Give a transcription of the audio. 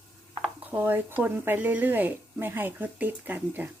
คอยคนไปเรื่อยๆ ไม่ให้เขาติดกันจ้ะ